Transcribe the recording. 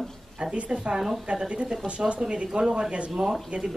Αντί στεφάνου, κατατίθεται ποσό στον ειδικό λογαριασμό για την